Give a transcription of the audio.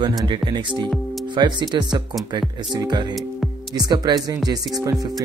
100 NXT 5 seater sub compact SUV car है, जिसका price range है 6.59